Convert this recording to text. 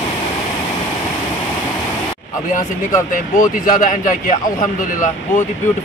अब यहाँ से निकलते हैं। बहुत ही ज़्यादा एंजॉय किया अल्हम्दुलिल्लाह, बहुत ही ब्यूटीफुल।